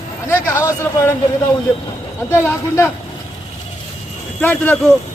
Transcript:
అనేక అవస్థలు పడడం జరుగుతూ ఉంది. అంతేకాకుండా విద్యార్థులకు